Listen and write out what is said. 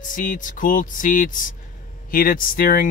Seats, cooled seats, heated steering